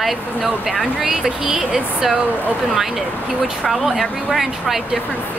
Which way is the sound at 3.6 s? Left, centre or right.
Centre.